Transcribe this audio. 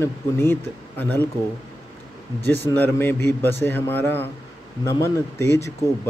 पुनीत अनल को। जिस नर में भी बसे हमारा, नमन तेज को।